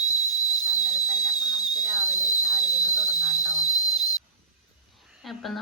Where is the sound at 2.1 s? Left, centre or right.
Centre.